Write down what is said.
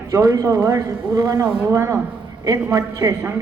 2400 વર્ષ પૂર્વનો હોવાનો એક મત છે.